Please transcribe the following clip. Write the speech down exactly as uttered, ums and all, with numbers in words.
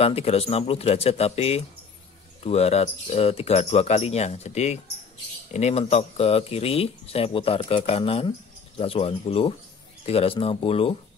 tiga ratus enam puluh derajat, tapi dua ratus, eh, tiga, dua kalinya. Jadi ini mentok ke kiri, saya putar ke kanan seratus delapan puluh, tiga ratus enam puluh.